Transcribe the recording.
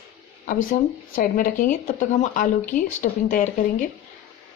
अब इसे हम साइड में रखेंगे, तब तक हम आलू की स्टफिंग तैयार करेंगे।